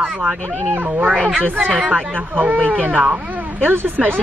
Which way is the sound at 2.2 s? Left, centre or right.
Right.